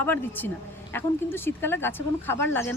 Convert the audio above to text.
খাবার দিচ্ছি না। এখন কিন্তু শীতকালে গাছে কোনো খাবার লাগে না।